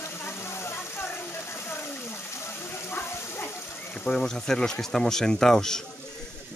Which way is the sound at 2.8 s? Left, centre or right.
Left.